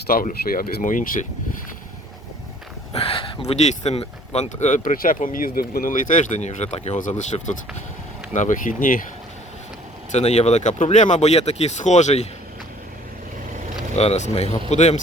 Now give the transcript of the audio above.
Ставлю, що я візьму інший. Водій з цим причепом їздив минулий тиждень і вже так його залишив тут на вихідні. Це не є велика проблема, бо є такий схожий. Зараз ми його подивимося.